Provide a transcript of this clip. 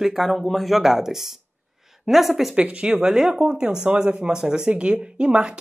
Explicar algumas jogadas. Nessa perspectiva, leia com atenção as afirmações a seguir e marque.